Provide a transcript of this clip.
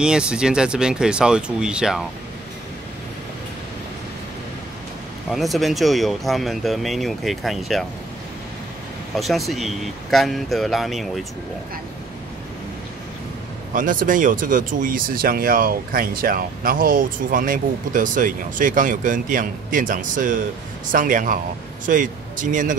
营业时间在这边可以稍微注意一下哦。好，那这边就有他们的 menu 可以看一下哦，好像是以干的拉面为主哦。好，那这边有这个注意事项要看一下哦。然后厨房内部不得摄影哦，所以刚有跟店长商量好哦，所以今天那个。